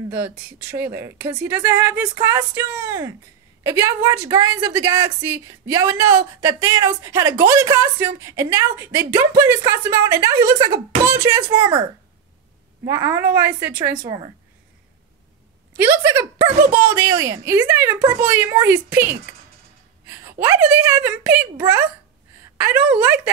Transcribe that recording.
The trailer, because he doesn't have his costume. If y'all watched Guardians of the Galaxy, y'all would know that Thanos had a golden costume, and now they don't put his costume on, and now he looks like a bull Transformer. Well, I don't know why I said Transformer. He looks like a purple bald alien. He's not even purple anymore, he's pink. Why do they have him pink, bruh? I don't like that.